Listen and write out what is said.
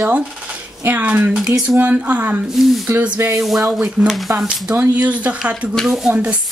And this one glues very well with no bumps. Don't use the hot glue on the